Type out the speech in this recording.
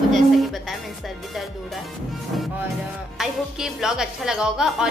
जैसा कि बताया, मेरे सर भी दर्द हो रहा है और I hope कि ब्लॉग अच्छा लगा होगा। और।